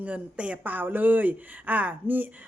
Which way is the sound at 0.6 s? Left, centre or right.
Right.